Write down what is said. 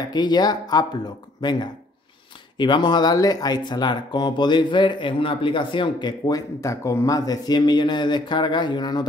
Aquí ya AppLock, venga. Y vamos a darle a instalar. Como podéis ver, es una aplicación que cuenta con más de 100 millones de descargas y una nota